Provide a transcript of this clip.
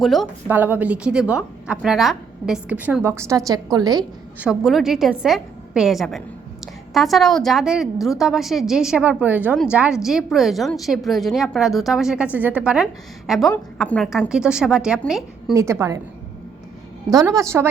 গুলো ভালোভাবে লিখে দেব, আপনারা ডেসক্রিপশন বক্সটা চেক করলেই সবগুলো ডিটেলসে পেয়ে যাবেন। তাছাড়াও যাদের দূতাবাসে যে সেবার প্রয়োজন, যার যে প্রয়োজন সেই প্রয়োজনই আপনারা দূতাবাসের কাছে যেতে পারেন এবং আপনার কাঙ্ক্ষিত সেবাটি আপনি নিতে পারেন। ধন্যবাদ সবাই।